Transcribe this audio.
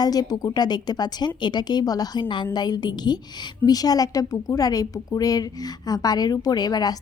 যে পুকুরটা দেখতে পাচ্ছেন এটাকেই বলা হয় নান্দাইল দিঘি। বিশাল একটা পুকুর। আর এই পুকুরের পাড়ের উপরে বা